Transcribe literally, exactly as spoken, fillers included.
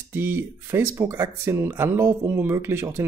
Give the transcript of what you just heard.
Die Facebook-Aktie nun Anlauf, um womöglich auch den